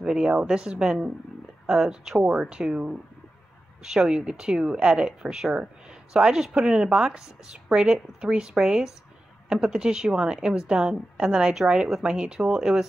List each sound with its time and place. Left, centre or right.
0.0 s speech: centre